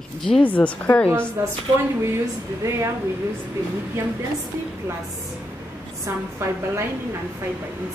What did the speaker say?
Jesus Christ. Because the sponge we used there, we used the medium density plus some fiber lining and fiber inside.